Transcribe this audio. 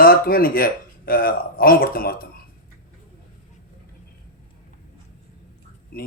எல்லாருக்குமே நீங்கள் அவமானப்படுத்த மாதிரி.